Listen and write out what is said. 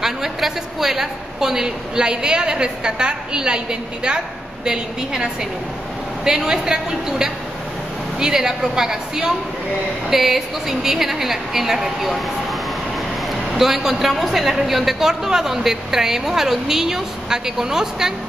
A nuestras escuelas con la idea de rescatar la identidad del indígena Zenú, de nuestra cultura y de la propagación de estos indígenas en las regiones. Nos encontramos en la región de Córdoba, donde traemos a los niños a que conozcan.